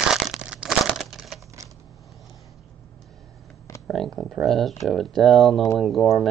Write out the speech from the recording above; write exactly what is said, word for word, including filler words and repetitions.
Franklin Perez, Jo Adell, Nolan Gorman.